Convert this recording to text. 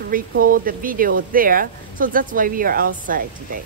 Record the video there, so that's why we are outside today.